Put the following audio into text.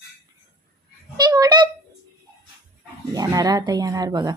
येणार आता, येणार बघा.